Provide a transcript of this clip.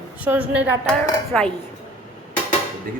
সজনে ডাঁটার ফ্রাই। দেখি।